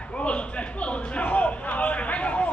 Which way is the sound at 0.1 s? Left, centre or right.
Left.